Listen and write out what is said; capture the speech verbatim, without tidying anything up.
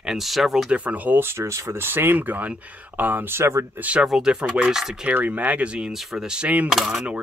and several different holsters for the same gun, um, several, several different ways to carry magazines for the same gun, or